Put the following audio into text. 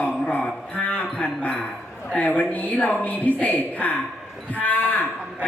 2 หลอด 5,000 บาท แต่วันนี้เรามีพิเศษค่ะ ถ้า